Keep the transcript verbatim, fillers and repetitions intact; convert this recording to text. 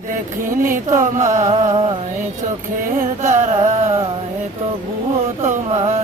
দেখিনি তোমায় চোখের দ্বারায়, তবুও তোমায়।